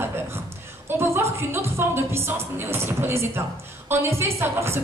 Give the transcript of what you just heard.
faveur. On peut voir qu'une autre forme de puissance naît aussi pour les États. En effet, savoir se